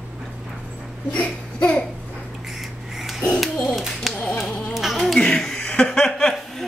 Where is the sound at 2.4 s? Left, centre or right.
Centre.